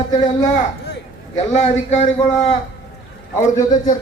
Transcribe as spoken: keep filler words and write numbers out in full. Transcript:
ಅಂತೇಳಿ ಎಲ್ಲ ಎಲ್ಲ ಅಧಿಕಾರಿಗಳ ಅವ್ರ ಜೊತೆ ಚರ್ಚೆ.